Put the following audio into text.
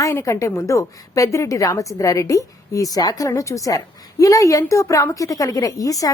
ఆయన కంటే ముందు పెద్దిరెడ్డి రామచంద్రారెడ్డి ఈ శాఖలను చూశారు. ఇలా ఎంతో ప్రాముఖ్యత కలిగిన ఈ శాఖ.